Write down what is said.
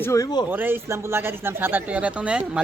পরে ইসলামপুর লাগাই দিছিলাম 7-8 টাকা বেতনে।